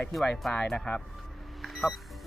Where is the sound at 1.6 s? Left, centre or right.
Centre.